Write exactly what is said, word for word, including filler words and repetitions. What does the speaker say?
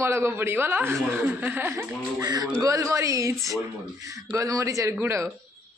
মলগপড়ি বলো, গোলমরিচ, গোলমরিচের গুঁড়ো।